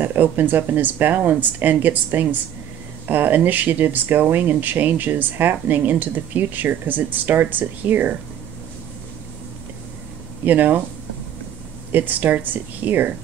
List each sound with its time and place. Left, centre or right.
0.0 s speech: right
10.4 s speech: right
11.9 s speech: right